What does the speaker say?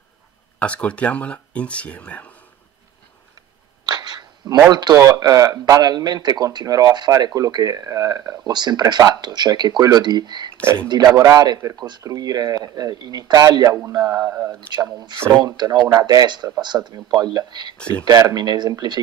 Ascoltiamola insieme. Molto banalmente continuerò a fare quello che ho sempre fatto, cioè che è quello di lavorare per costruire in Italia diciamo un fronte, no? Una destra, passatemi un po' il termine esemplificativo.